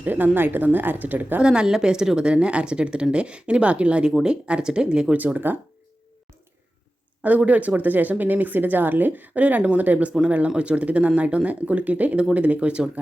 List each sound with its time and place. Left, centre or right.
0.0 s speech: right
1.4 s speech: centre
5.1 s speech: right
7.2 s speech: right